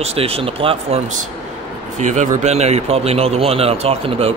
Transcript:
Station, the platforms. If you've ever been there, you probably know the one that I'm talking about.